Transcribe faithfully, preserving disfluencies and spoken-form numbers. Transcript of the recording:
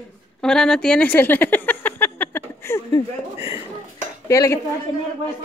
Ahora no tienes el... Fíjale que...